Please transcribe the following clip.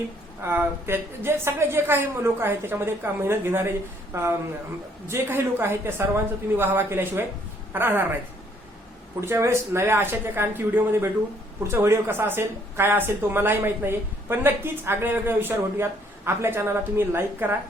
जे सगळे जे काही लोक आहेत, त्याच्यामध्ये मेहनत घेणारे जे काही लोक आहेत, त्या सर्वांचं तुम्ही वाहवा केल्याशिवाय राहणार नाहीत. पुढच्या वेळेस नव्या अशाच एका आणखी व्हिडिओमध्ये भेटू. पुढचा व्हिडिओ कसा असेल, काय असेल, तो मलाही माहीत नाहीये, पण नक्कीच आगळ्या वेगळ्या विषयावर भेटूयात. आपल्या चॅनलला तुम्ही लाईक करा.